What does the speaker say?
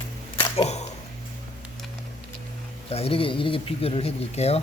자, 이렇게 비교를 해 드릴게요.